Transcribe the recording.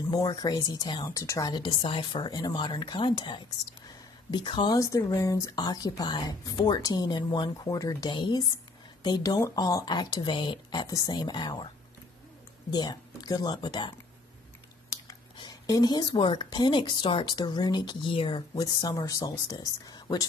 More crazy town to try to decipher in a modern context. Because the runes occupy 14 1/4 days, they don't all activate at the same hour. Yeah, good luck with that. In his work, Pennock starts the runic year with summer solstice, which